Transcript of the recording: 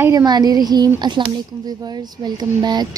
Bismillahirrahmanirrahim. Assalamu alaikum viewers, welcome back.